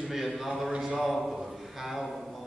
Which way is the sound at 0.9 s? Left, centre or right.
Centre.